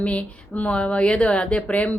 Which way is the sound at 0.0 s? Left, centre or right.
Left.